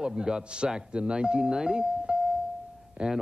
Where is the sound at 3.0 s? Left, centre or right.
Right.